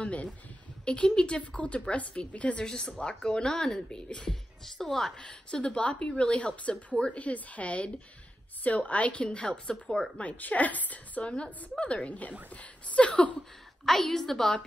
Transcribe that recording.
And it can be difficult to breastfeed because there's just a lot going on in the baby. It's just a lot. So the Boppy really helps support his head so I can help support my chest so I'm not smothering him. So I use the Boppy.